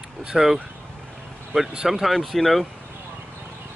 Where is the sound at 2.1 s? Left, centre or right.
Centre.